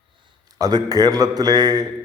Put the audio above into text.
അത് കേരളത്തിലെ